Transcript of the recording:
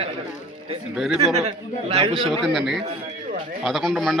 Beriberi జబ్బు సోకిందని 11 మండలాలు.